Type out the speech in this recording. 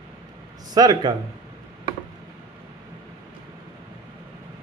Circle.